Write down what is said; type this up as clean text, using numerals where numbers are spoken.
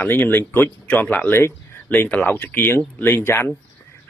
នេះខ្ញុំលេងគុជជាន់ផ្លាកលេខលេងត្រឡោកចង្គៀងលេងយ៉ាន់។